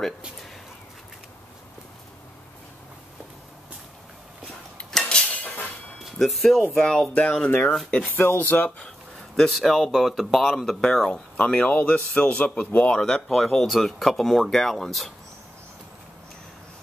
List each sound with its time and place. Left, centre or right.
5.0 s cutlery: centre
6.1 s speech: centre
7.4 s speech: centre
8.2 s a man's voice: left
8.6 s speech: centre
9.4 s speech: centre
11.3 s a man's voice: left
13.0 s speech: centre